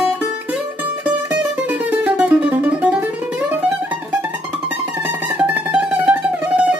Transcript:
(no speech)